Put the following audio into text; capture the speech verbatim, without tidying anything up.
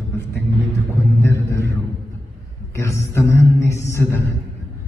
Tengo quant'era di roba, gastamanno e sedanno.